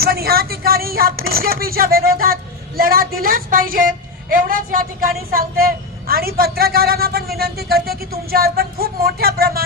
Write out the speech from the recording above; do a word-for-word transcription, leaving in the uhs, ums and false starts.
पण ह्या ठिकाणी ह्या बीजेपीच्या विरोधात लढा दिलाच पाहिजे, एवढंच या ठिकाणी सांगते. आणि पत्रकारांना पण विनंती करते की तुमच्यावर पण खूप मोठ्या प्रमाणात.